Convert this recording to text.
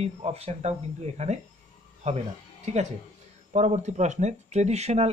অপশানটাও কিন্তু এখানে হবে না, ঠিক আছে। পরবর্তী প্রশ্নে ট্রেডিশনাল